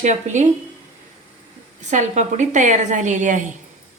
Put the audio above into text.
आपली सालपापडी तयार झालेली आहे.